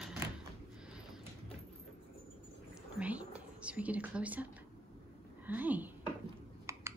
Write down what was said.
Right? Should we get a close-up? Hi.